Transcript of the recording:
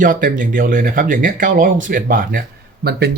ยอดเต็มอย่างเดียวเลยนะครับ อย่างเนี้ย961 บาทเนี่ยมันเป็น